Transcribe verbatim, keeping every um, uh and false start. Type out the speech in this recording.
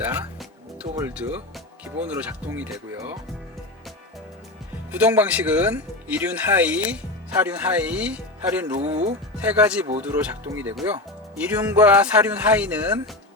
Auto hold 기본으로 작동이 되고요. 구동 방식은 이륜 high, 사륜 high, 사륜 low 세 가지 모드로 작동이 되고요. 이륜과 사륜 high는